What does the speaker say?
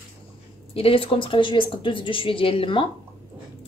الا جاتكم ثقيلة شوية تقدروا تزيدوا شوية ديال الماء.